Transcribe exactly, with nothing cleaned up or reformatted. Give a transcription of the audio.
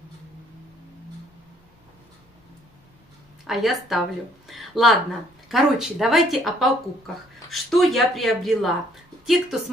А я ставлю. Ладно, короче, давайте о покупках. Что я приобрела? Те, кто